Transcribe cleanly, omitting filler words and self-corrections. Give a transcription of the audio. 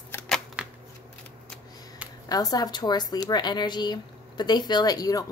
I also have Taurus, Libra energy, but they feel that you don't